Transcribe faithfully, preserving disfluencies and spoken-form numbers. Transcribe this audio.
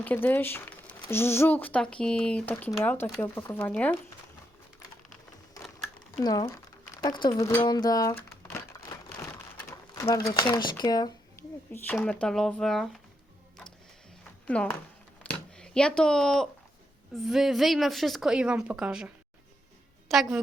Kiedyś. Żuk taki, taki miał, takie opakowanie. No, tak to wygląda. Bardzo ciężkie, jak widzicie, metalowe. No. Ja to wy, wyjmę wszystko i wam pokażę. Tak.